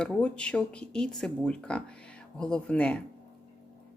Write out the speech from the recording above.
Сирочок і цибулька. Головне.